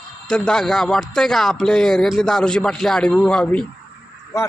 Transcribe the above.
तर वाटतंय का आपल्या एरियातली दारूची बाटली आडवी व्हावी?